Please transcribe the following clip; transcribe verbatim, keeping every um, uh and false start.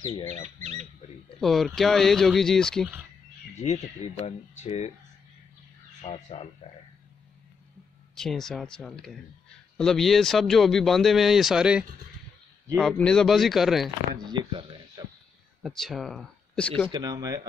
ही है अपनी बड़ी है। और क्या एज होगी जी इसकी? ये तकरीबन छः सात साल का है। छः सात साल के हैं। मतलब ये सब जो अभी बांधे हुए हैं ये सारे ये आप नेज़ाबाजी कर रहे हैं? हाँ जी, ये कर रहे हैं सब। अच्छा, इसका इसका नाम है।